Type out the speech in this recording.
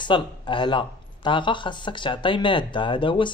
تحصل على طاقة خاصك تعطي مادة، هذا هو.